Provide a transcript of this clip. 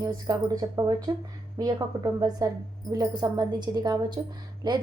న్యూస్గా కూడా చెప్పవచ్చు. మీ యొక్క కుటుంబ సభ్యులకు సంబంధించింది కావచ్చు, లేదా.